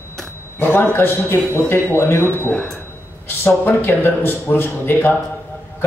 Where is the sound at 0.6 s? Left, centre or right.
Left.